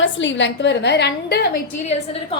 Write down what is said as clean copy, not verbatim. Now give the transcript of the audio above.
Sleeve length വരുന്നത്. രണ്ട് മെറ്റീരിയൽസിന്റെ ഒരു